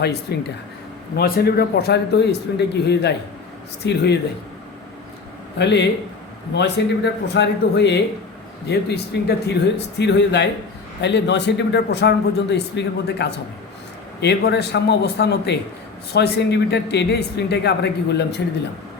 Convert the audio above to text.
হয় স্প্রিংটা 9 সেন্টিমিটার প্রসারিত হয়ে স্প্রিংটা কী হয়ে যায়? স্থির হয়ে যায়। তাহলে 9 সেন্টিমিটার প্রসারিত হয়ে যেহেতু স্প্রিংটা স্থির হয়ে যায়, তাহলে 9 সেন্টিমিটার প্রসারণ পর্যন্ত স্প্রিংয়ের মধ্যে কাজ হবে। এরপরে সাম্য অবস্থান হতে 6 সেন্টিমিটার টেনে স্প্রিংটাকে আমরা কী করলাম? ছেড়ে দিলাম।